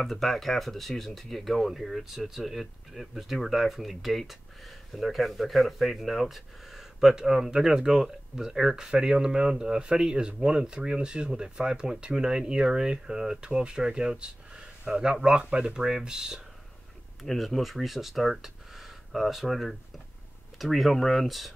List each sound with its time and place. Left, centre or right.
0.0 s speech: centre
17.2 s speech: centre